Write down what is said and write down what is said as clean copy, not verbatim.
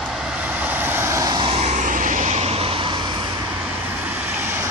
(no speech)